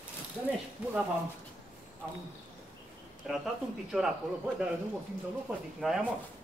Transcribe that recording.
Dă-ne și pula, am ratat un picior acolo, bă, dar eu nu mă simt deloc odihna aia, mă.